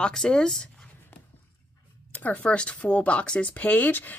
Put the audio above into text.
Boxes, our first full boxes page.